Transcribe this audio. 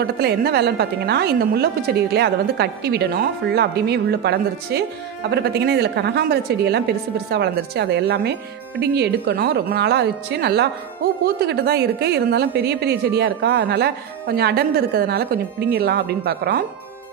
தோட்டத்தில் என்ன வேலைன்னு பார்த்தீங்கன்னா, இந்த முல்லைப்பூ செடி இருக்குல்லையா, அதை வந்து கட்டி விடணும். ஃபுல்லாக அப்படியுமே உள்ளே படர்ந்துருச்சு. அப்புறம் பார்த்தீங்கன்னா இதில் கனகாம்பர செடியெல்லாம் பெருசு பெருசாக வளர்ந்துருச்சு. அதை எல்லாமே பிடுங்கி எடுக்கணும். ரொம்ப நாளாக வச்சு நல்லா பூ பூத்துக்கிட்டு தான் இருக்குது. இருந்தாலும் பெரிய பெரிய செடியாக இருக்கா, அதனால் கொஞ்சம் அடர்ந்து இருக்கிறதுனால கொஞ்சம் பிடுங்கிடலாம் அப்படின்னு பார்க்குறோம்.